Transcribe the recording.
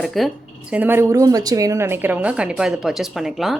இருக்குது. ஸோ இந்த மாதிரி உருவம் வச்சு வேணும்னு நினைக்கிறவங்க கண்டிப்பாக இதை பர்ச்சேஸ் பண்ணிக்கலாம்.